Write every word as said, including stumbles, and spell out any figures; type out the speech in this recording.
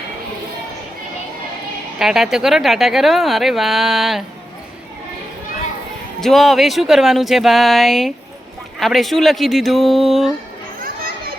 ટાટા તો કરો, ટાટા કરો. અરે વાહ! જો, હવે શું કરવાનું છે ભાઈ? આપણે શું લખી દીધું?